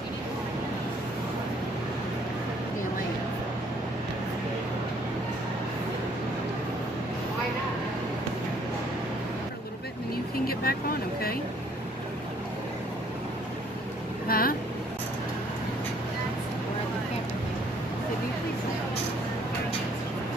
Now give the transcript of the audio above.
Being late. For a little bit, and then you can get back on, okay? Huh? We're at the camp. Sydney, please.